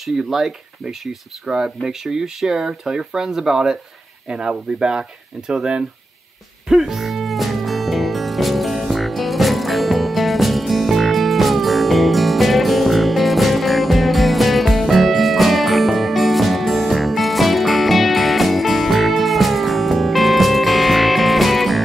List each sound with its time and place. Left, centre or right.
0.0 s speech: centre
6.7 s music: centre